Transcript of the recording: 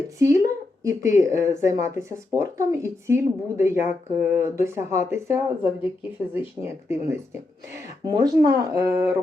Ціль іти займатися спортом, і ціль буде як досягатися завдяки фізичній активності. Можна